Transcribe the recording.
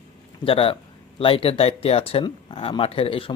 যারা লাইটের দায়িত্বে আছেন মাঠের এই।